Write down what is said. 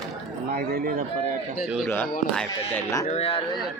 నాకు తెలియదు రేటు. ఎవరు? ఆయన పెద్ద ఆయన. 26,000.